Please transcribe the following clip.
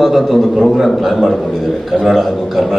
ಆದಂಥ ಒಂದು program plan ಮಾಡ್ಕೊಂಡಿದ್ದಾರೆ ಕನ್ನಡ ಹಾಗೂ ಕರ್ನಾಟಕ.